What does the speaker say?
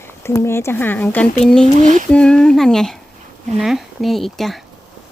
ถึงแม้จะห่างกันไปนิด นั่นไง นะนี่อีกจ้ะ